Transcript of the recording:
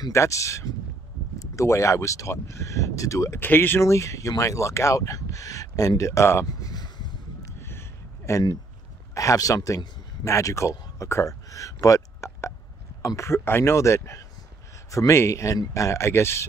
That's the way I was taught to do it. Occasionally, you might luck out and have something magical occur. But I know that for me, and I guess